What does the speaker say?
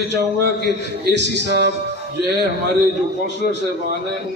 चाहूँगा कि एसी साहब जो है, हमारे जो काउंसलर साहबान हैं।